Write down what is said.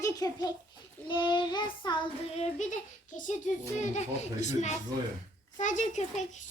Köpeklere saldırır. Bir de keçi sütü de içmez. Sadece köpek.